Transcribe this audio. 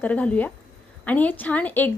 घालूया आणि हे छान एक.